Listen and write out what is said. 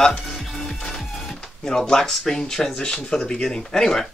You know, black screen transition for the beginning. Anyway.